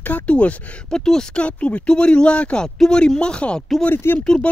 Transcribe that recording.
Skatos pa to skatuvi, tu vari lēkāt, tu vari mahāt, tu vari tiem tur.